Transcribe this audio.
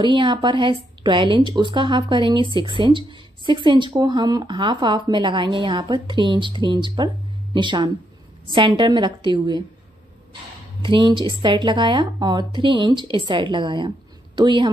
और यहाँ पर है 12 इंच, उसका हाफ करेंगे 6 इंच। 6 इंच को हम हाफ हाफ में लगाएंगे यहाँ पर 3 इंच 3 इंच पर निशान सेंटर में रखते हुए। 3 इंच इस साइड लगाया और 3 इंच इस साइड लगाया, तो ये।